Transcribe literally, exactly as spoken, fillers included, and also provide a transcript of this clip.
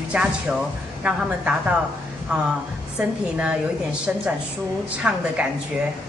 瑜伽球，让他们达到啊、呃、身体呢有一点伸展舒畅的感觉。